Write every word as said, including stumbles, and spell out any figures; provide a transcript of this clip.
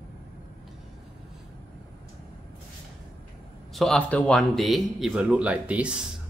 So after one day, it will look like this.